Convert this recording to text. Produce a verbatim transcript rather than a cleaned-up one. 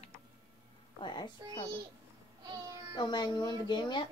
Oh, I should probably. Oh man, you in the game yet?